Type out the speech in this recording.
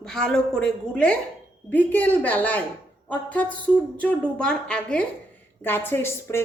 ভালো করে গুলে বিকেল বেলায়, অর্থাৎ সূর্য ডুবার আগে গাছে স্প্রে।